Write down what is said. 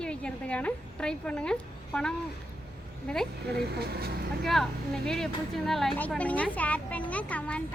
வைக்கிறதுக்கான ட்ரை பண்ணுங்கள். பணம் விதை விதைப்போம். ஓகேவா? இந்த வீடியோ பிடிச்சிருந்தா லைக் பண்ணுங்கள், ஷேர் பண்ணுங்க, கமெண்ட்.